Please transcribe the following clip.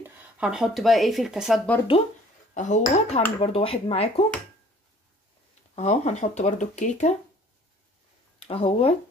هنحط بقى إيه في الكاسات برضو اهوت، هعمل برضو واحد معاكم اهو. هنحط برضو الكيكه اهوت.